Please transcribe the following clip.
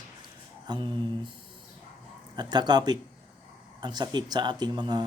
At kakapit ang sakit sa ating mga.